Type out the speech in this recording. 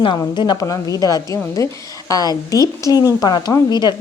நான் வந்து என்ன பண்ணுவேன், வீடு எல்லாத்தையும் வந்து டீப் க்ளீனிங் பண்ணாதான் வீடு.